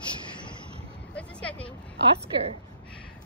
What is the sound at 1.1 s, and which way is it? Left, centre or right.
Vehicle, centre.